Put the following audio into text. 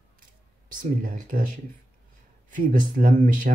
بسم الله الكاشف. في بس لم.